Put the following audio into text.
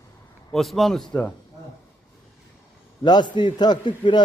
Osman Usta. Lastiği taktık biraz.